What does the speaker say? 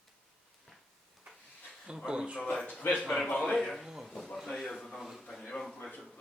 Іван Миколаївич, Ви ж перемогли. Можна я задам запитання? Іван Миколаївич,